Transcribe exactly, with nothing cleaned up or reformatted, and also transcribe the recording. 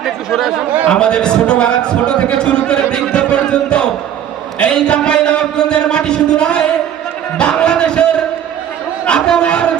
আমাদের ছোটবেলা, ছোট থেকে শুরু করে বৃদ্ধ পর্যন্ত এই চাঁপাইনবাবগঞ্জের মাটি শুধু নয়, বাংলাদেশের আপামর।